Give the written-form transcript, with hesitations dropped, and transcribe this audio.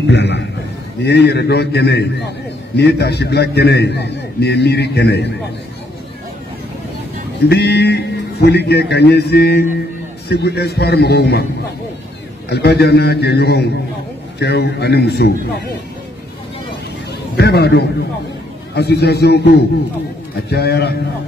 Bilala. Nin ye yɛrɛdɔn kɛnɛ ye, nin ye taasibila kɛnɛ ye, nin ye miiri kɛnɛ ye. N bi foli kɛ ka ɲɛsin Segu Espoir mɔgɔw ma, Alibaja n'a jɛɲɔgɔnw, cɛw ani musow. Bɛɛ b'a dɔn association ko a cayara.